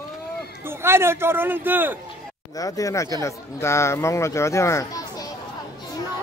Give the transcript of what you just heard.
Tus qaib no tso rau leej twg? Ntawd thiab na, ntas moo los kawg thiab na.